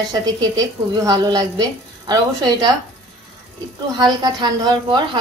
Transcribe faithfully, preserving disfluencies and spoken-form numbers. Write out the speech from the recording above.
সাথে খেতে খুবই ভালো লাগবে। আর অবশ্যই এটা একটু হালকা ঠান্ডা হওয়ার পর।